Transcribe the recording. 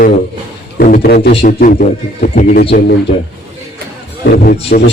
या मित्रांच्या शेती होत्या, त्या पिगडीच्या त्यांच्या त्या सदस्य.